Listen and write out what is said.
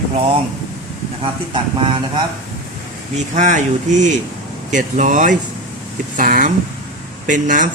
คลอง นะครับที่ตักมานะครับ มีค่าอยู่ที่ 713 เป็นน้ำ